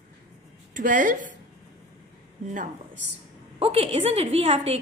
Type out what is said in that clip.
12 numbers. Okay, isn't it? We have taken